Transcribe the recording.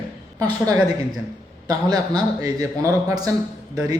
500 টাকা দিয়ে কিনছেন, তাহলে আপনার এই যে 15%।